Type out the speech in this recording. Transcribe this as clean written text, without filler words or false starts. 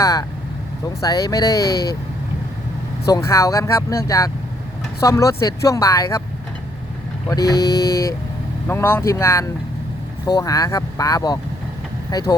สงสัยไม่ได้ ส่งข่าวกันครับ เนื่องจาก ซ่อมรถเสร็จช่วงบ่ายครับ พอดี น้องๆทีมงาน โทรหาครับป๋าบอก ให้โทร